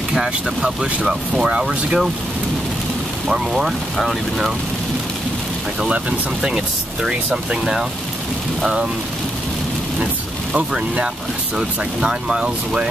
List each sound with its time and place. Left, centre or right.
0.1 s speech: centre
3.3 s speech: centre
5.8 s speech: centre
10.5 s speech: centre